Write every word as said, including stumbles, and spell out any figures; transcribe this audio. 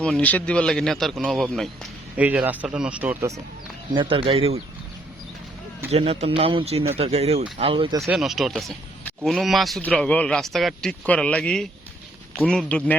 নিষেধ দিবার লাগে নেতার কোনো অভাব নাই। এই যে রাস্তাটা নষ্ট করতেছে নেতার গাইরে, ওই যে নেতার নাম হচ্ছে নেতার গাইরে ওই আল হইতেছে, নষ্ট করতেছে। কোনো মাসুদ রগল রাস্তাঘাট ঠিক করার লাগি কোনো উদ্যোগ নেয়।